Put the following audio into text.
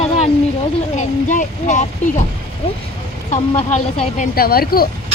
అన్ని రోజులు ఎంజాయ్ హ్యాపీగా సమ్మర్ హాలిడేస్ అయిపోయేంత వరకు.